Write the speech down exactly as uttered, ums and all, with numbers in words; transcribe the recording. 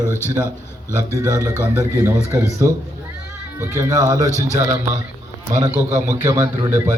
వచ్చిన లబ్ధిదారులకు అందరికీ నమస్కరిస్తూ, ముఖ్యంగా ఆలోచించాలమ్మా, మనకు ఒక ముఖ్యమంత్రి ఉండే.